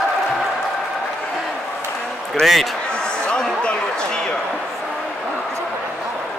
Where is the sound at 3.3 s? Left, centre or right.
Left.